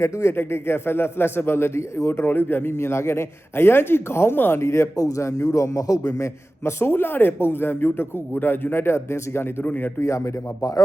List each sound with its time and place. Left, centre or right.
0.0 s speech: left
0.3 s a man's voice: left
4.6 s a man's voice: left
8.7 s a man's voice: left
9.6 s speech: left
10.0 s speech: left